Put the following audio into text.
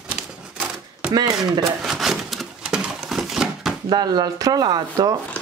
Mentre dall'altro lato.